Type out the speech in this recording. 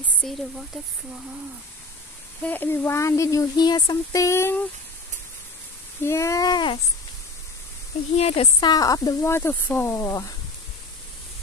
See the waterfall. Hey everyone, did you hear something? Yes, I hear the sound of the waterfall.